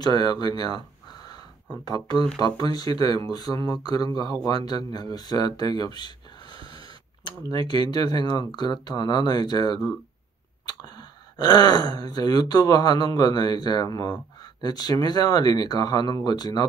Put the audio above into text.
저야 그냥 바쁜 시대에 무슨 뭐 그런 거 하고 앉았냐, 쓰잘데기 없이. 내 개인적 생각은 그렇다. 나는 이제 유튜브 하는 거는 이제 뭐 내 취미생활이니까 하는 거지.